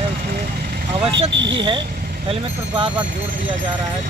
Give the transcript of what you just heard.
उसमें आवश्यक भी है। हेलमेट पर बार बार जोर दिया जा रहा है।